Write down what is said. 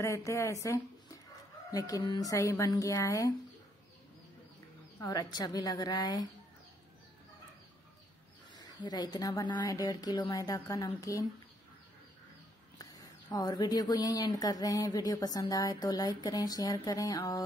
रहे थे ऐसे, लेकिन सही बन गया है और अच्छा भी लग रहा है। ये इतना बना है 1.5 किलो मैदा का नमकीन। और वीडियो को यहीं एंड कर रहे हैं। वीडियो पसंद आए तो लाइक करें, शेयर करें और।